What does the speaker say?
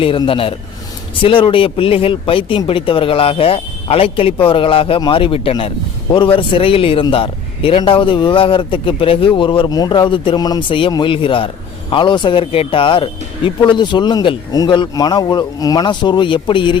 இருந்தனர். சிலருடைய பிள்ளைகள் பைத்தியம் பிடித்தவர்களாக, அலைக்கழிப்பவர்களாக மாறிவிட்டனர். ஒருவர் சிறையில் இருந்தார். இரண்டாவது விவாகரத்துக்கு பிறகு ஒருவர் மூன்றாவது திருமணம் செய்ய முயல்கிறார். ஆலோசகர் கேட்டார், இப்பொழுது சொல்லுங்கள், உங்கள் மனசோர்வு எப்படி